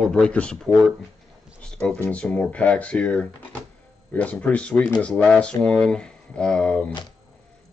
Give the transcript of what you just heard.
More breaker support. Just opening some more packs here. We got some pretty sweet in this last one.